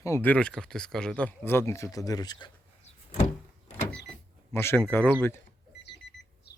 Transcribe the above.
Ну, дирочка, хтось скаже, так? В задницю та дирочка. Машинка робить.